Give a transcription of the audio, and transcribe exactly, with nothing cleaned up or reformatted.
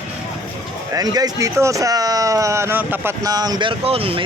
And guys, dito sa ano, tapat ng Bercon, may